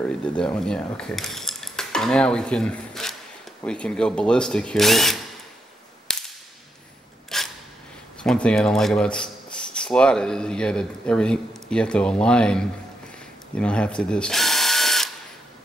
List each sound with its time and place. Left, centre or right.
0.2 s speech: centre
6.1 s whip: centre
7.3 s a sound: centre
8.2 s speech: centre
13.6 s drill: centre